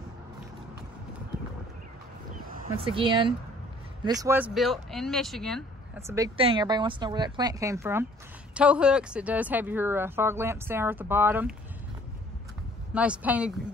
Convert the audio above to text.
Once again, this was built in Michigan. That's a big thing. Everybody wants to know where that plant came from. Tow hooks. It does have your fog lamps there at the bottom. Nice painted.